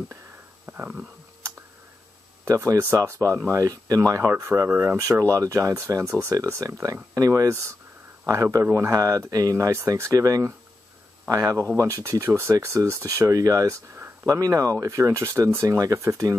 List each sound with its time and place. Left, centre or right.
2.4 s speech: right
4.9 s speech: right